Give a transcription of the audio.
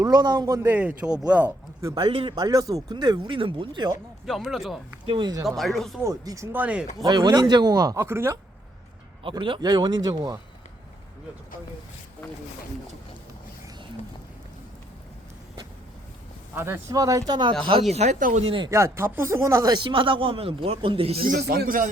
놀러 나온 건데 저거 뭐야 그 말렸어. 근데 우리는 뭔 죄야? 야, 안 말렸잖아. 때문이잖아. 나 말렸어. 네 중간에. 야, 이 원인 제공아. 아, 그러냐? 아, 그러냐? 야, 이 원인 제공아. 아, 내가 심하다 했잖아. 야, 하긴. 다 했다고 니네. 야, 다 부수고 나서 심하다고 하면 뭐 할 건데? 씨.